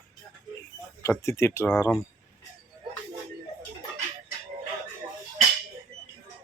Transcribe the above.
கத்தி தீட்டுற அறம்.